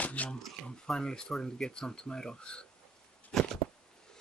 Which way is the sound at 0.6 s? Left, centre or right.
Centre.